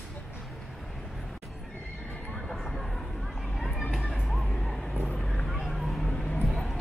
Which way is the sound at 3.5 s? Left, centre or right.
Centre.